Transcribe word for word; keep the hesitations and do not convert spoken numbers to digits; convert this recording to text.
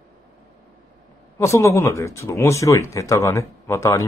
まあそんなこんなでちょっと面白いネタがね、またあり